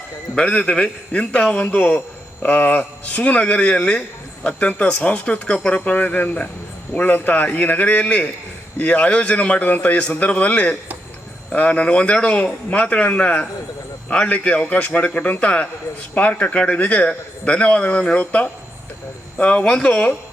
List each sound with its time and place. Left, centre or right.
0.3 s a man's voice: centre